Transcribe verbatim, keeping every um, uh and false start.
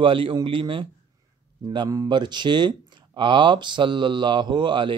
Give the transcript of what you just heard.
वाली उंगली में। नंबर छः, आप सल्लल्लाहु अलैहि।